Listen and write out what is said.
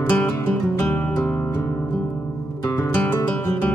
(no speech)